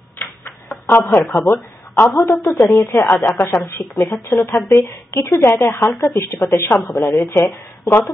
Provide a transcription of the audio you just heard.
আবহাওয়ার খবর। আবহাওয়া দপ্তর জানিয়েছে, আজ আকাশ আংশিক মেঘাচ্ছন্ন থাকবে। কিছু জায়গায় হালকা বৃষ্টিপাতের সম্ভাবনা রয়েছে। গত।